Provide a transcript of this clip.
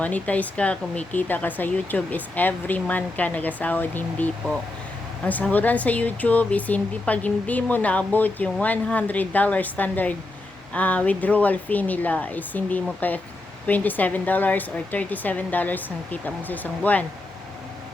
Monetize ka, kumikita ka sa YouTube is every month ka nagasahod, hindi po. Ang sahuran sa YouTube is hindi, pag hindi mo naabot yung $100 standard withdrawal fee nila is hindi mo kaya $27 or $37 ang kita mo sa isang buwan.